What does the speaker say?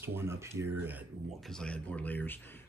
One up here at one, because I had more layers.